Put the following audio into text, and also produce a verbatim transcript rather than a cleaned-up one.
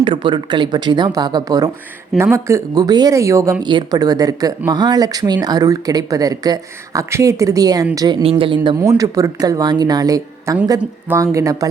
மூன்று பொருட்களை பற்றி தான் பார்க்க போகிறோம். நமக்கு குபேர யோகம் ஏற்படுவதற்கு, மகாலட்சுமியின் அருள் கிடைப்பதற்கு அக்ஷய திருதியை அன்று நீங்கள் இந்த மூன்று பொருட்கள் வாங்கினாலே தங்கம் வாங்கின பல.